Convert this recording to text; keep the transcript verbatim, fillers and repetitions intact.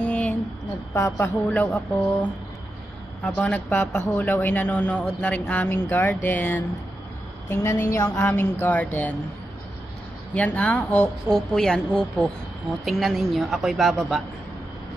Nagpapahulaw ako. Habang nagpapahulaw ay nanonood na rin aming garden. Tingnan ninyo ang aming garden. Yan ah, o, upo yan, upo. O, tingnan ninyo, ako'y bababa.